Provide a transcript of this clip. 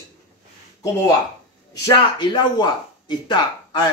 ¿Cómo va? Ya el agua está.